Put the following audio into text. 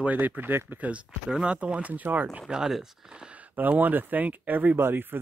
Way they predict, because they're not the ones in charge. God is. But I wanted to thank everybody for